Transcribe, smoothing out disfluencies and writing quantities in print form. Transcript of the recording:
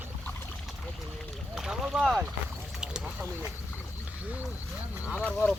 কামাল ভাই। আবার বড়।